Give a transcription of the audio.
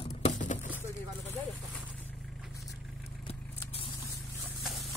Esto hay que llevarlo para allá y ya está.